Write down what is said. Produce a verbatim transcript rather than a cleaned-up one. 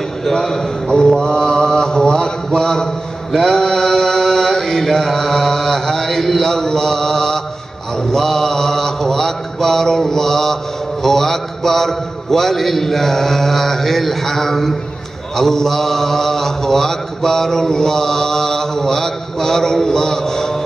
الله أكبر، لا إله إلا الله، الله أكبر، الله أكبر، ولله الحمد. الله أكبر، الله أكبر، الله.